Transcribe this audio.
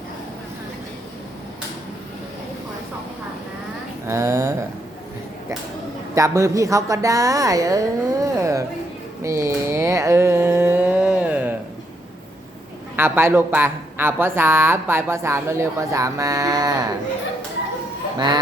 ขอสอบถามนะ เออ จับมือพี่เขาก็ได้ เออ นี่ เออ อ่ะไปลูกไปอ่ะป.3ไปป.3เร็วๆป.3มา มา